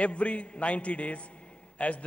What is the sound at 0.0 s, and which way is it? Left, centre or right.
A man's voice, left.